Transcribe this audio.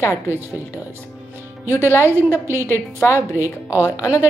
Cartridge filters. Utilizing the pleated fabric or another